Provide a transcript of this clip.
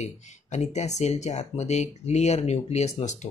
आणि त्या सेलच्या आतमध्ये क्लिअर न्यूक्लियस नसतो.